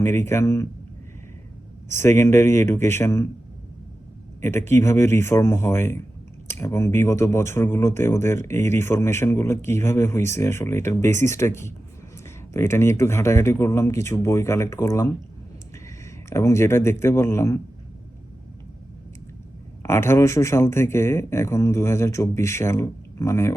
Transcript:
American secondary education এটা কিভাবে reform হয় এবং বিগত বছরগুলোতে ওদের এই রিফরমেশনগুলো কিভাবে হয়েছে, আসলে এটার বেসিসটা কি। তো এটা নিয়ে একটু ঘাটাঘাটি করলাম, কিছু বই কালেক্ট করলাম এবং যেটা দেখতে পারলাম 1800 সাল থেকে এখন 2024 সাল, মানে।